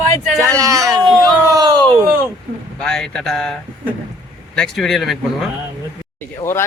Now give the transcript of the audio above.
Bye, tata. Next வீடியோவில் meet பண்ணுவோம். ஒரு.